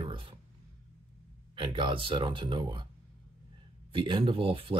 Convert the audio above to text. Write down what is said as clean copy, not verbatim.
Earth. And God said unto Noah, The end of all flesh.